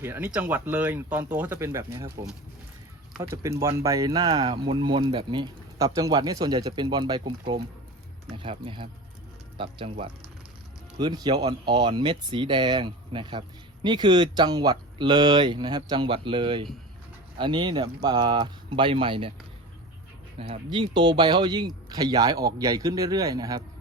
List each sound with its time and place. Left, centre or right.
0.0 s speech: centre
3.2 s speech: centre
20.4 s speech: centre